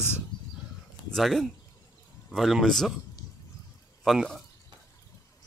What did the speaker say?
Sagen? Warum ist so? Wann?